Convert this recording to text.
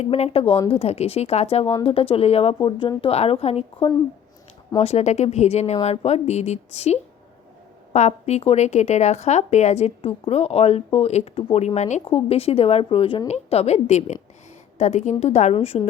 দেখবেন একটা গন্ধ থাকে, সেই কাঁচা গন্ধটা চলে যাওয়া পর্যন্ত আরও খানিকক্ষণ মশলাটাকে ভেজে নেওয়ার পর দিয়ে দিচ্ছি পাপড়ি করে কেটে রাখা পেঁয়াজের টুকরো, অল্প একটু পরিমাণে, খুব বেশি দেওয়ার প্রয়োজন নেই, তবে দেবেন, তাতে কিন্তু দারুণ সুন্দর।